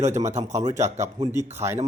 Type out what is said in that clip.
เราจะมาทำความรู้จักกับหุ้นที่ขายน้ำ